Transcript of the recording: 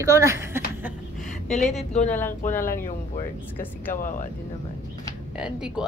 Ikaw na. Nilet it go na lang ko na lang yung birds kasi kawawa din naman. Kaya hindi ko